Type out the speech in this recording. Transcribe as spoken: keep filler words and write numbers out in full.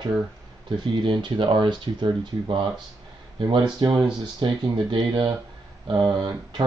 To feed into the R S two thirty-two box. And what it's doing is it's taking the data, uh, turning